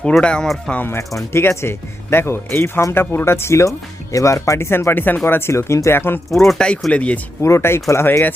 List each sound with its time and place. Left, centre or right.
0.2 s speech: centre
1.3 s speech: left
6.3 s speech: centre
6.9 s speech: centre
7.4 s speech: left